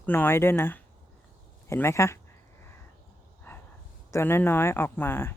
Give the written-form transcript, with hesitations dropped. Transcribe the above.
น้อยด้วยนะ เห็นไหมคะ ตัวน้อยๆออกมา